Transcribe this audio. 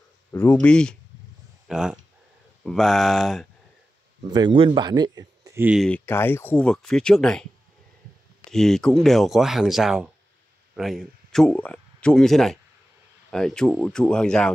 Ruby. Đó. Và về nguyên bản ấy thì cái khu vực phía trước này thì cũng đều có hàng rào này, trụ như thế này. Đấy, trụ hàng rào.